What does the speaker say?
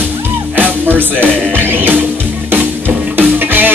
Have mercy.